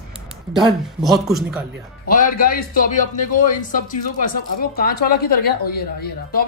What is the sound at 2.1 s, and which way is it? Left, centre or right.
Speech, left.